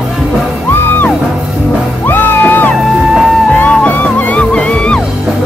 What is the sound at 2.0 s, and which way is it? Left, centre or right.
Music, left.